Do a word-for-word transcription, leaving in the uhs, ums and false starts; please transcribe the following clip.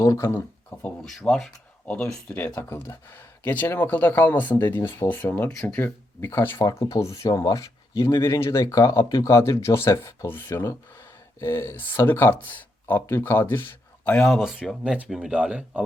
Dorukhan'ın kafa vuruşu var. O da üst direğe takıldı. Geçelim akılda kalmasın dediğimiz pozisyonları. Çünkü birkaç farklı pozisyon var. yirmi birinci dakika Abdülkadir Joseph pozisyonu. Ee, sarı kart, Abdülkadir ayağa basıyor. Net bir müdahale. Ama